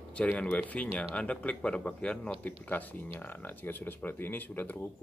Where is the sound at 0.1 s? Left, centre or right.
Centre.